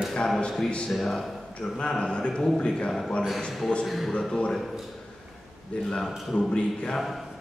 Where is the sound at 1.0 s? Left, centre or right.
Centre.